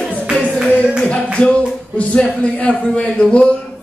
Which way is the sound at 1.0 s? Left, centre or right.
Centre.